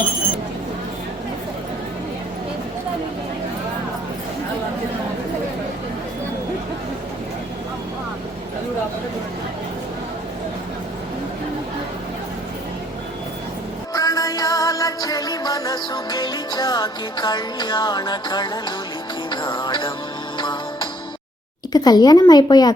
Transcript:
ప్రణయాల చెలి మనసు గెలిచాకి కళ్యాణ కళలులికినాడమ్మ. ఇక కళ్యాణం అయిపోయాక.